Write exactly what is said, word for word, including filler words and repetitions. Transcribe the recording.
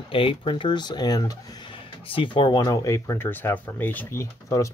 A printers and C four one oh A printers have from H P Photo.